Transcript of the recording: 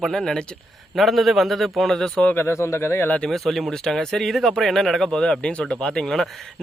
பண்ண நினச்சி நடந்தது வந்தது போனது சோக கதை சொந்த கதை எல்லாத்தையுமே சொல்லி முடிச்சிட்டாங்க. சரி, இதுக்கப்புறம் என்ன நடக்க போகுது அப்படின்னு சொல்லிட்டு பார்த்தீங்கன்னா,